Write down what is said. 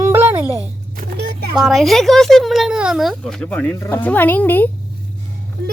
സിമ്പിളാണല്ലേ? പറയുന്നതൊക്കെ സിമ്പിളാണ് തോന്നുന്നു. കുറച്ച് പണിയുണ്ട്. കുറച്ച് പണിയുണ്ട്.